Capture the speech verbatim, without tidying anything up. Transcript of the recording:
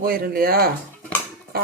போயிடும் இல்லையா?